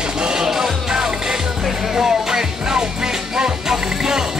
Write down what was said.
No doubt, nigga. You already know, big bro, the fucking plug.